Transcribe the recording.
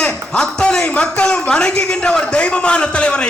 அத்தனை மக்களும் வணங்குகின்ற ஒரு தெய்வமான தலைவரை.